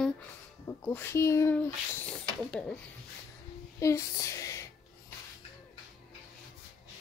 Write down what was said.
We'll go here. Open this.